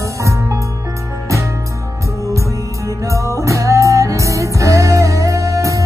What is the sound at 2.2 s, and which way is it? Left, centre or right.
Music, right.